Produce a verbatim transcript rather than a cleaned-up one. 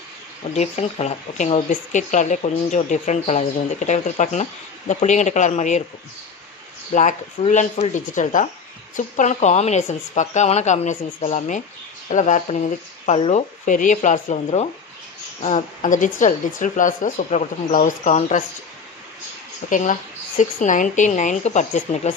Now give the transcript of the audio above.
ஒரு different colour, ஓகேங்களா? ஒரு பிஸ்கெட் கலர்லேயே கொஞ்சம் டிஃப்ரெண்ட் கலர். இது வந்து கிட்டத்தட்ட பார்க்கணும்னா இந்த புளியங்கட்டை கலர் மாதிரியே இருக்கும். Black full and full digital தான். சூப்பரான காம்பினேஷன்ஸ், பக்காவான காம்பினேஷன்ஸ் இதெல்லாமே. இதெல்லாம் வேர் பண்ணி வந்து பல்லு பெரிய ஃப்ளவர்ஸில் வந்துடும். அந்த டிஜிட்டல் டிஜிட்டல் ஃப்ளவர்ஸில் சூப்பராக கொடுத்துருக்கும். ப்ளவுஸ் கான்ட்ராஸ்ட், ஓகேங்களா? சிக்ஸ் நைன்ட்டி நைனுக்கு பர்ச்சேஸ் பண்ணிக்கலாம்.